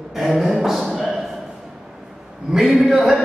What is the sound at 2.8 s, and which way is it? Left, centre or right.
Speech, centre.